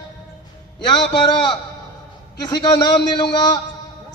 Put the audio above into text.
यहाँ पर किसी का नाम नहीं लूंगा।